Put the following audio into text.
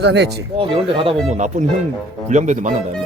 짠했지. 꼭 이런 데 가다 보면 나쁜 형 불량배들 만난다.